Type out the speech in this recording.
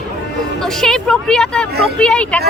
তো সেই প্রক্রিয়াই দেখা।